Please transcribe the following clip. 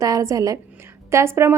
तयार झाला आहे. त्याचप्रमाणे.